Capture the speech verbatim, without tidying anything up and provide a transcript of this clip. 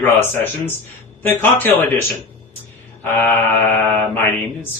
Gras Sessions, the cocktail edition. Uh, my name is